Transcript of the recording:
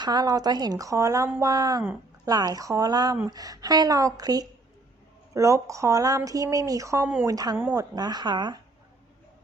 เราจะเห็นคอลัมน์ว่างหลายคอลัมน์ ให้เราคลิก ลบคอลัมน์ที่ไม่มีข้อมูลทั้งหมดนะคะ